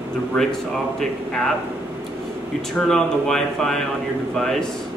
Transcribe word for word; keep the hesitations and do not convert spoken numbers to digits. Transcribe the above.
The Rixoptic app. You turn on the Wi-Fi on your device.